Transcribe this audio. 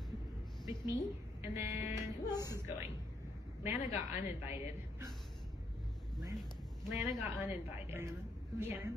With me. And then who else is going? Lana got uninvited. Lana. Lana got uninvited. Lana? Who's Yeah. Lana?